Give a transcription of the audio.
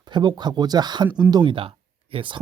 회복하고자 한 운동이다. 예,